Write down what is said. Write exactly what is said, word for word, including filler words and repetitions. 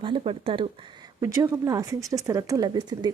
పడతారు. ఉద్యోగంలో ఆశించిన స్థిరత్వం లభిస్తుంది.